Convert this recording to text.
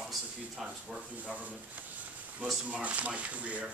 Office a few times, worked in government most of my career.